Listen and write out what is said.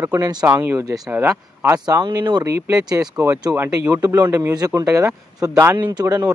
వరకు నేను song use చేసిన కదా, ఆ సాంగ్ని నువ్వు రీప్లే చేసుకోవచ్చు. అంటే యూట్యూబ్లో ఉండే మ్యూజిక్ ఉంటుంది కదా, సో దాని నుంచి కూడా నువ్వు.